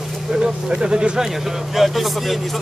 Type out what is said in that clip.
Это задержание. Для объяснений.